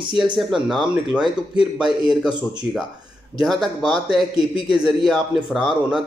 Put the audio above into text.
ECL से अपना नाम निकलवाएं तो फिर बाय एयर का सोचिएगा। जहाँ तक बात है KP के ज़रिए आपने फ़रार होना।